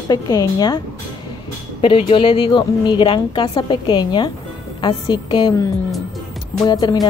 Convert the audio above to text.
Pequeña, pero yo le digo mi gran casa pequeña, así que voy a terminar.